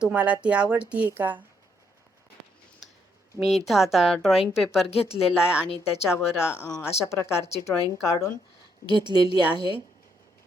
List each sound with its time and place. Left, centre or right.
0.0 s speech: centre
3.7 s a woman's voice: centre
6.1 s speech: left
8.9 s a woman's voice: right